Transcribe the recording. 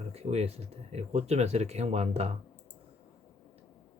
이렇게 위에 있을 때 고점에서 이렇게 횡보한다.